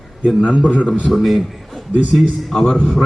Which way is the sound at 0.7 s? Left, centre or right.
Left.